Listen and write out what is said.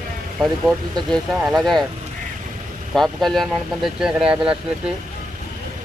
10 కోట్లతో చేసాం. అలాగే కాపు కళ్యాణ మండపం తెచ్చాం, ఇక్కడ 50 లక్షలు పెట్టి.